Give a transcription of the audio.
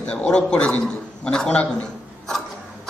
ওরপ করে কিন্তু, মানে কোনাকুনি।